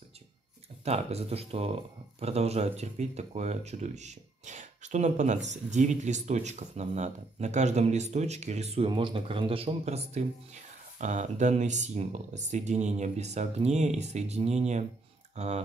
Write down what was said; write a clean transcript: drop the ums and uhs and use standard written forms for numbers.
Так, за то, что продолжают терпеть такое чудовище. Что нам понадобится? 9 листочков нам надо. На каждом листочке, рисуя можно карандашом простым, данный символ. Соединение беса огнея и соединение.